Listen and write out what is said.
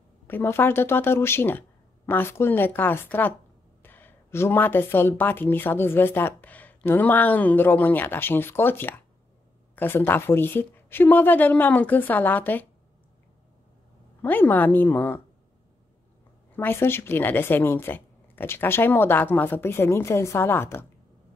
Păi mă faci de toată rușinea. Mascul necastrat, jumate sălbatic, mi s-a dus vestea, nu numai în România, dar și în Scoția, că sunt afurisit și mă vede lumea mâncând salate. Măi, mami, mă, mai sunt și pline de semințe, căci că așa-i moda acum să pui semințe în salată.